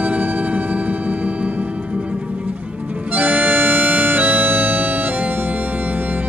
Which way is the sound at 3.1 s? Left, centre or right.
Right.